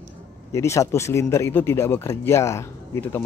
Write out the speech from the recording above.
Jadi satu silinder itu tidak bekerja gitu teman.